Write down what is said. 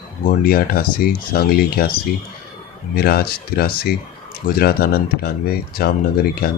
Gondia 88, Sangli 81, Miraj 83, Gujarat Anand 93, Jamnagar 91।